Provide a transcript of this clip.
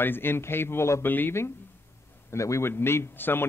Incapable of believing, and that we would need someone.